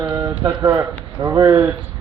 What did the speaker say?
Так ви.